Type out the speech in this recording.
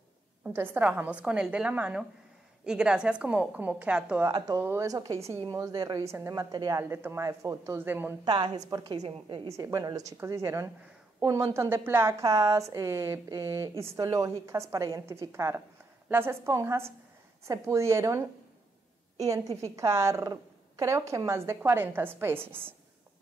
Entonces trabajamos con él de la mano y gracias como que a todo eso que hicimos de revisión de material, de toma de fotos, de montajes, porque bueno, los chicos hicieron un montón de placas histológicas para identificar las esponjas, se pudieron identificar creo que más de 40 especies.